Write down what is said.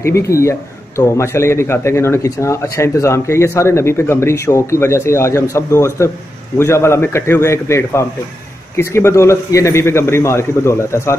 भी की है। तो माशाल्लाह ये दिखाते हैं कि इन्होंने कितना अच्छा इंतज़ाम किया। ये सारे नबी पैगंबरी शौक की वजह से आज हम सब दोस्त गुजरांवाला में इकट्ठे हुए एक प्लेटफार्म पे। किसकी बदौलत? ये नबी पैगंबरी माल की बदौलत है। सारे।